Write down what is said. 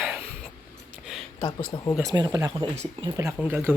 Tapos nahugas, meron pala akong naisip, meron pala akong gagawin.